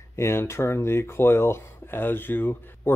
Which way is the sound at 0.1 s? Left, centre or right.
Left.